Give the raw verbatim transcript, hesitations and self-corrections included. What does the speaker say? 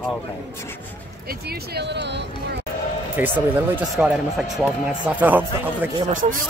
Oh, okay. It's usually a little more. Okay, so we literally just got in with like twelve minutes left of, of the game. We're so